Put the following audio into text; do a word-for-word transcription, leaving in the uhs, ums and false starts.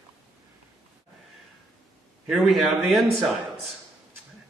Here we have the insides.